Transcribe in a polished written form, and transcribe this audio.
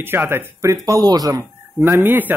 Печатать, предположим, на месяц.